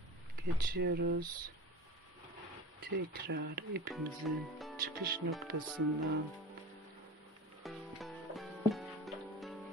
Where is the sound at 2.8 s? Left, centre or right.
Right.